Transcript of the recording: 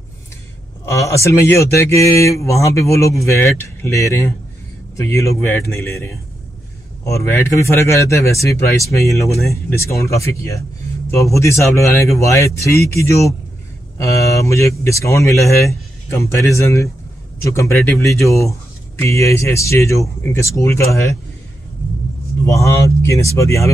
असल में ये होता है कि वहाँ पे वो लोग वैट ले रहे हैं तो ये लोग वैट नहीं ले रहे हैं, और वैट का भी फ़र्क आ जाता है। वैसे भी प्राइस में इन लोगों ने डिस्काउंट काफ़ी किया है। तो अब खुद ही हिसाब लगाना है कि Y3 की जो मुझे डिस्काउंट मिला है कंपैरिजन जो कंपैरेटिवली जो PSJ जो इनके स्कूल का है वहाँ की निस्बत यहाँ पे।